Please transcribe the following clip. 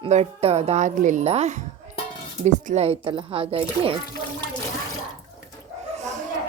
But ಅದಾಗಲಿಲ್ಲ, ಬಿಸಿಲಾಯ್ತಲ್ಲ ಹಾಗಾಗಿ.